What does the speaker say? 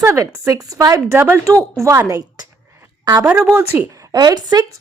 7652218। আবারও বলছি, 86।